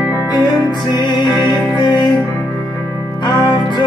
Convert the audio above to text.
Empty thing I've done.